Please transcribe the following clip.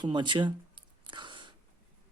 Maçı.